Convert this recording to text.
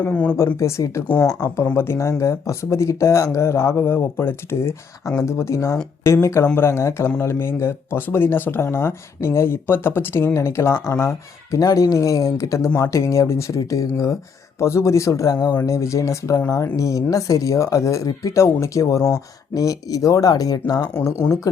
மூணு பேரும் பேசிக்கிட்டு இருக்கோம். அப்புறம் பார்த்தீங்கன்னா இங்கே பசுபதி கிட்ட அங்கே ராகவை ஒப்படைச்சிட்டு அங்கே வந்து பார்த்தீங்கன்னா எப்பயுமே கிளம்புறாங்க. கிளம்புனாலுமே இங்கே பசுபதி என்ன சொல்கிறாங்கன்னா, நீங்கள் இப்போ தப்பிச்சிட்டிங்கன்னு நினைக்கலாம், ஆனால் பின்னாடி நீங்கள் என்கிட்டேருந்து மாட்டுவீங்க அப்படின்னு சொல்லிட்டு இங்கே பசுபதி சொல்கிறாங்க. உடனே விஜய் என்ன சொல்கிறாங்கன்னா, நீ என்ன சரியோ அது ரிப்பீட்டாக உனக்கே வரும், நீ இதோட அடங்கிட்டுனா உனக்கு.